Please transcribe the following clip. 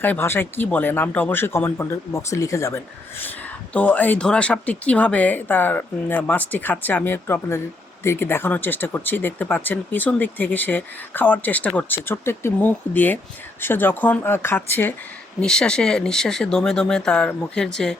ভাষায় কি বলে নামটা অবশ্যই কমেন্ট বক্সে লিখে যাবেন। তো এই ধোরা সাপটি কিভাবে তার মাছটি খাচ্ছে আমি একটু আপনাদেরকে দেখানোর চেষ্টা করছি। দেখতে পাচ্ছেন পিছন দিক থেকে সে খাওয়ার চেষ্টা করছে। ছোট্ট একটি মুখ দিয়ে সে যখন খাচ্ছে, নিঃশ্বাসে নিঃশ্বাসে দমে দমে তার মুখের যে